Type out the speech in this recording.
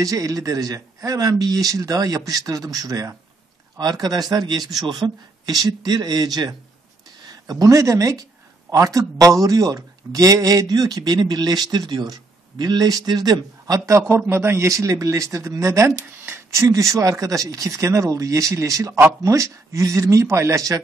50 derece. Hemen bir yeşil daha yapıştırdım şuraya. Arkadaşlar geçmiş olsun. Eşittir EC. Bu ne demek? Artık bağırıyor. GE diyor ki beni birleştir diyor. Birleştirdim. Hatta korkmadan yeşille birleştirdim. Neden? Çünkü şu arkadaş ikizkenar oldu. Yeşil yeşil 60. 120'yi paylaşacak.